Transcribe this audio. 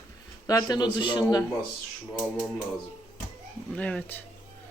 Şu Zaten o mesela dışında. olmaz. Şunu almam lazım. Evet.